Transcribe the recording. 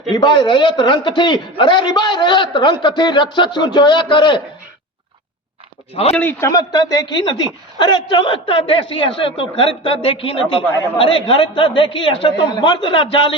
રીબાઈ રયત રંકથી, અરે રીબાઈ રયત રંકથી રક્ષક શું જોયા કરે. વીજળી ચમકતા દેખી નથી, અરે ચમકતા દેખી હશે તો ગરજતા દેખી નથી, અરે ગરજતા દેખી હશે તો મર્દના જાલી.